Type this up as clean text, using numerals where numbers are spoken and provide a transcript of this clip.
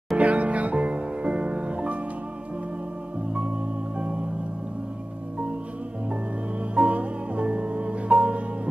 Piano piano.